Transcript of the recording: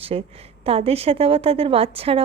তাদের সাথে আবার তাদের বাচ্চারা।